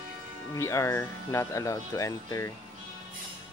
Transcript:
We are not allowed to enter.